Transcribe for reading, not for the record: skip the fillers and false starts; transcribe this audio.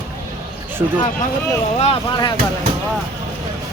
শুধু। বাবা।